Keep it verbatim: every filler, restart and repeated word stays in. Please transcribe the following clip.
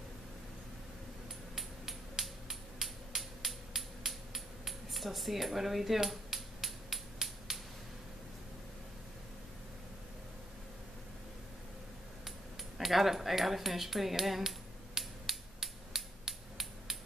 I still see it. What do we do? I gotta, I gotta finish putting it in.